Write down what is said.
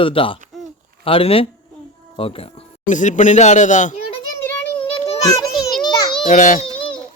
കേട്ടാ ആടിന്. ഓക്കെ, മിശ്രിപ്പണിന്റെ ആട് ഏതാ? എവിടെ?